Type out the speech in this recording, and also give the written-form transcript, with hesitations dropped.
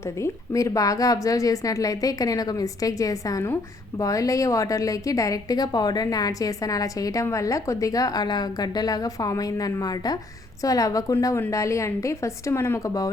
మీరు బాగా అబ్జర్వ్ చేసినట్లయితే ఇక్కడ నేను ఒక మిస్టేక్ చేశాను. బాయిల్ అయ్యే వాటర్లోకి డైరెక్ట్గా పౌడర్ని యాడ్ చేశాను. అలా చేయటం వల్ల కొద్దిగా అలా గడ్డలాగా ఫామ్ అయిందనమాట. సో అలా అవ్వకుండా ఉండాలి అంటే ఫస్ట్ మనం ఒక బౌల్.